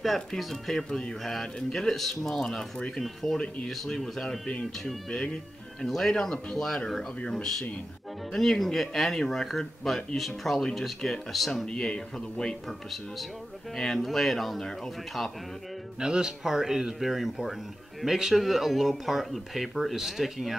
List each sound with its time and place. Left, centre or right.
0.4 s speech: centre
0.8 s speech: left
1.2 s speech: centre
4.5 s speech: left; by 11.6 s centre
11.6 s speech: left
12.6 s speech: centre
16.0 s speech: centre